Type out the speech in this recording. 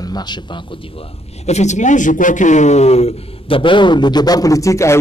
Ne marche pas en Côte d'Ivoire? Effectivement, je crois que d'abord, le débat politique a